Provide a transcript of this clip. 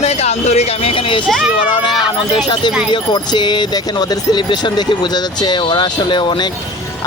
অনেক আন্তরিক। আমি এখানে এসেছি, ওরা অনেক আনন্দের সাথে ভিডিও করছে। দেখেন ওদের সেলিব্রেশন দেখে বোঝা যাচ্ছে ওরা আসলে অনেক।